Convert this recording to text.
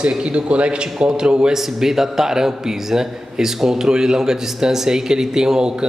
Aqui do Connect Control USB da Taramps, né? Esse controle longa distância aí que ele tem um alcance.